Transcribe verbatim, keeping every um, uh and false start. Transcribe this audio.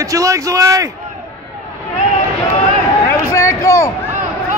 Get your legs away! Grab his ankle!